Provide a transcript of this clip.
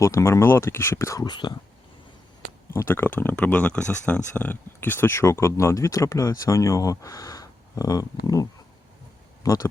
Плотний мармелад, який ще підхрустує. Ось така от у нього приблизна консистенція. Кісточок одна-дві трапляється у нього. Ну, на.